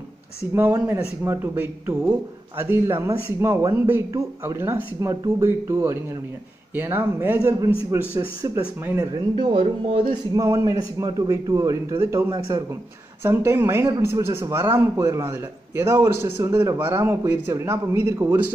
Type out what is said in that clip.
Sigma 1 minus sigma 2 by 2. அது இல்லாமல் sigma 1 by 2 அப்படின்னா சிக்மா 2 பை 2 அப்படின்னு கண்டுபிடிக்கணும். ஏன்னா major principal stress plus minor ரெண்டும் வரும்போது sigma 1 minus sigma 2 by 2 அப்படின்றது டவு மேக்ஸாக இருக்கும். Sometime minor principal stress வராமல் போயிடலாம். அதில் ஏதாவது ஒரு ஸ்ட்ரெஸ் வந்து அதில் வராமல் போயிருச்சு அப்படின்னா அப்போ மீதி இருக்க ஒரு.